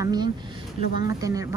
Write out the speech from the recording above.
También lo van a tener.